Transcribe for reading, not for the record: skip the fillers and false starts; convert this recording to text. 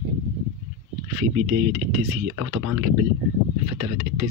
في بداية التزهير أو طبعا قبل فترة التزهير.